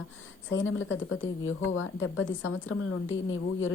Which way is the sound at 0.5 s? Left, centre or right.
Left.